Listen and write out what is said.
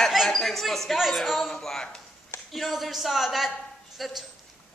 Hey, That thing's supposed to be guys, blue, not black. You know, there's that.